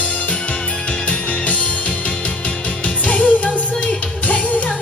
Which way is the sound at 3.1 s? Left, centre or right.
Left.